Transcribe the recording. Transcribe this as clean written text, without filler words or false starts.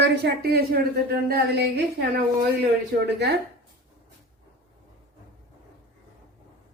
ഒരു ചട്ടി വെച്ച് കൊടുത്തിട്ടുണ്ട്. അതിലേക്ക് ഞാൻ ഓയിൽ ഒഴിച്ചു കൊടുക്കാം.